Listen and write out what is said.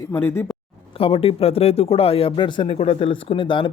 మరి ఇది కాబట్టి ప్రతి రైతు కూడా ఈ అప్డేట్స్ అన్ని కూడా తెలుసుకుని దాని.